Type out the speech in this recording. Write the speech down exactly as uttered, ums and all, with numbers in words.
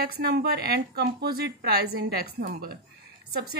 Number and composite price index number. सबसे।